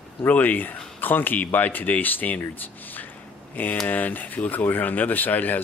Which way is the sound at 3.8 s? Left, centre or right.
Left.